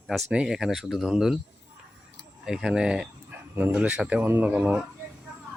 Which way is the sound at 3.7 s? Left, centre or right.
Centre.